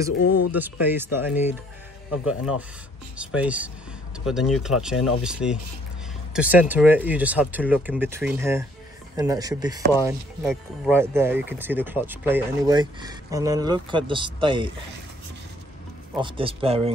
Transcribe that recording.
Is all the space that I need. I've got enough space to put the new clutch in. Obviously, to center it, you just have to look in between here, and that should be fine. Like right there, you can see the clutch plate anyway. And then look at the state of this bearing.